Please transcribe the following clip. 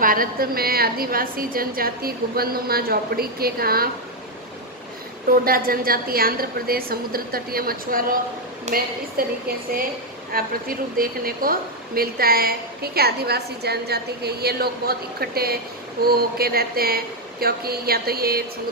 भारत में आदिवासी जनजाति गुंबदनुमा झोपड़ी के गांव, टोडा जनजाति आंध्र प्रदेश, समुद्र तटीय मछुआरों में इस तरीके से प्रतिरूप देखने को मिलता है। ठीक है, आदिवासी जनजाति के ये लोग बहुत इकट्ठे हो के रहते हैं, क्योंकि या तो ये।